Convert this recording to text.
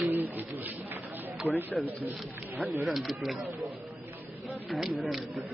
Connecté avec.